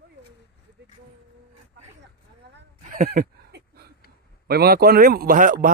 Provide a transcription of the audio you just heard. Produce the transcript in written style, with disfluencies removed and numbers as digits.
May mga kuan rin,